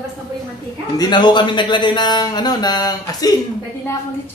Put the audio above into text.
Labas na po yung mantika. Hindi na ho kami naglagay ng ano, ng asin. Pwede na ako.